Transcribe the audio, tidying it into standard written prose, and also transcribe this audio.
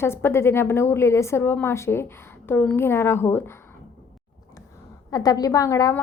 अशाच पद्धतीने आपण उरलेले सर्व मासे तळून घेणार आहोत. आता आपली बांगडा.